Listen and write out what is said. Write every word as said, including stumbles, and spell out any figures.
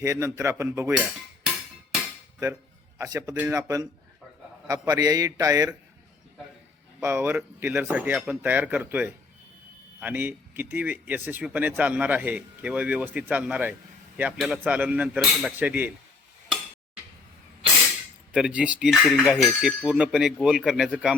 हे नंतर आपण बघूया. तर अशा पद्धतीने आपण हा पर्यायी टायर पॉवर टिलरसाठी आपण तयार करतोय आणि किती यशस्वीपणे चालणार आहे किंवा व्यवस्थित चालणार आहे हे आपल्याला चालवल्यानंतरच लक्षात येईल. तर जी स्टीलची रिंग आहे ते पूर्णपणे गोल करण्याचं काम.